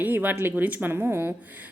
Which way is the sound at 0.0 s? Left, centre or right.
Right.